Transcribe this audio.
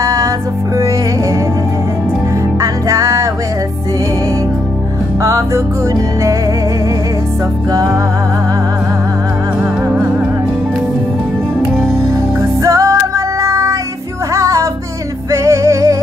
As a friend, and I will sing of the goodness of God. 'Cause all my life you have been faithful.